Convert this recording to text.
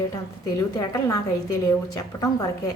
అంత తెలివితేటలు నాకైతే లేవు, చెప్పటం కొరకే.